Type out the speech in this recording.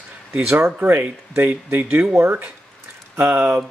These are great. They do work.